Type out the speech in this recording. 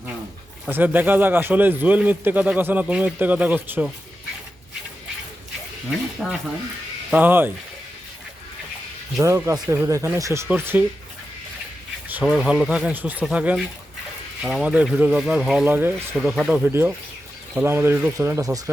হ্যাঁ। আজকে দেখা যাক আসলে জুয়েল মিথ্যে কথা করছে না তুমি মিথ্যে কথা করছো। হ্যাঁ, তা হয়। তা হয়। যাই হোক, আজকে ভিডিও এখানে শেষ করছি। সবাই ভালো থাকেন, সুস্থ থাকেন। আর আমাদের ভিডিও যদি আপনার ভালো লাগে, ছোটোখাটো ভিডিও, তাহলে আমাদের ইউটিউব চ্যানেলটা সাবস্ক্রাইব।